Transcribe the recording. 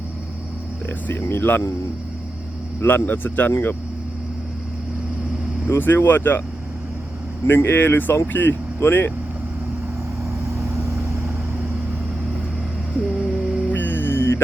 แต่เสียงนี้ลั่น ลั่นอัศจรรย์ครับ ดูซิว่าจะ 1A หรือ 2P ตัวนี้ อุ้ย